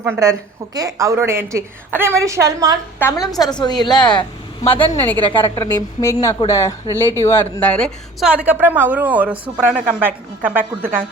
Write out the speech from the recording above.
பண்ணுறாரு. ஓகே, அவரோட என்ட்ரி. அதே மாதிரி ஷல்மான் தமிழும் சரஸ்வதியில் மதன் நினைக்கிற கேரக்டர் நேம், மேக்னா கூட ரிலேட்டிவாக இருந்தார். ஸோ அதுக்கப்புறம் அவரும் ஒரு சூப்பரான கம்பேக் கொடுத்துருக்காங்க.